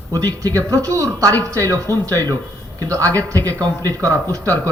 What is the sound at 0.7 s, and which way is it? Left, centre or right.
A man's voice, right.